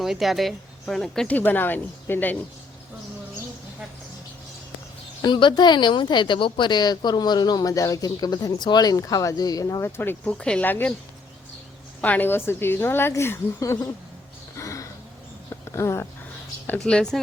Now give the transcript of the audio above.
હોય ત્યારે પણ કઢી બનાવવાની ભીંડાની. અને બધા એને એવું થાય તે બપોરે કોરું મોરું ન મજા આવે, કેમ કે બધાને સોળીને ખાવા જોઈએ. અને હવે થોડીક ભૂખે લાગે ને, પાણી ઓછું પીવી ન લાગે. હા, એટલે છે.